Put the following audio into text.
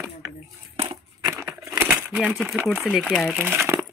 ये हम चित्रकूट से लेके आए थे।